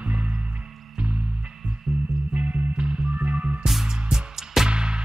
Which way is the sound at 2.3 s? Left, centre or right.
Right.